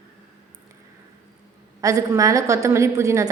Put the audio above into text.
அதுக்கு மேலே கொத்தமல்லி, புதினா.